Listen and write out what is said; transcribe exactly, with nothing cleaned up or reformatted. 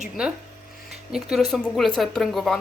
Dziwne. Niektóre są w ogóle całe pręgowane.